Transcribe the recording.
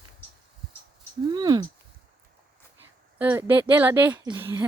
De de los de.